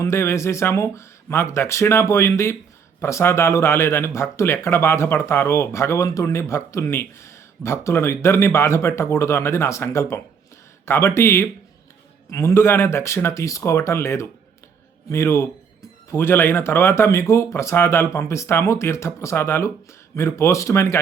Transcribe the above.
ముందే వేసేసాము, మాకు దక్షిణ పోయింది, ప్రసాదాలు రాలేదని భక్తులు ఎక్కడ బాధపడతారో, భగవంతుణ్ణి భక్తులను ఇద్దరిని బాధ పెట్టకూడదు అన్నది నా సంకల్పం. కాబట్టి ముందుగానే దక్షిణ తీసుకోవటం లేదు. మీరు పూజలు అయిన తర్వాత మీకు ప్రసాదాలు పంపిస్తాము, తీర్థప్రసాదాలు. మీరు పోస్ట్ మ్యాన్కి.